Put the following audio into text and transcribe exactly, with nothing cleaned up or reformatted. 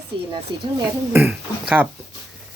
สีน่ะสีทั้งแม่ทั้งลูก ครับ